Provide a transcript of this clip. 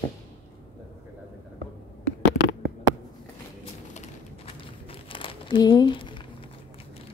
Y.